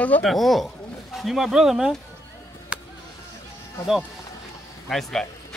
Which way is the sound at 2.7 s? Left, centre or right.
Centre.